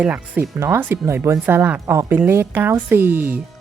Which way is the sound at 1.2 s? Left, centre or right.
Right.